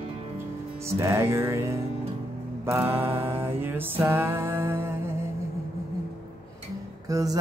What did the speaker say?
Staggering by your side. 'Cause